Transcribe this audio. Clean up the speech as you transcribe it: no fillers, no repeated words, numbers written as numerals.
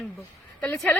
তাহলে ছেলে।